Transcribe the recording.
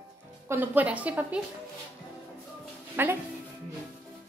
Cuando puedas, ¿eh, papi? ¿Vale?